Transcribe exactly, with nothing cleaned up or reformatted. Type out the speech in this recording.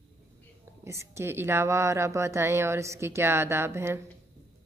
इसके अलावा और आप बताएं और इसके क्या आदाब हैं।